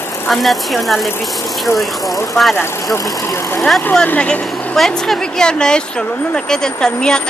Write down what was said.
ამ ნაციონალების ის რო იყო პარადი რომ მიდიოდა. რატო არ უნდა კვერცხები კი არ უნდა ესროლონ, უნდა კედელთან.